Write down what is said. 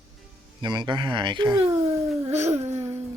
เดี๋ยวมันก็หายค่ะ